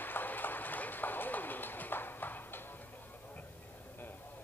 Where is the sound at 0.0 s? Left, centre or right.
Left.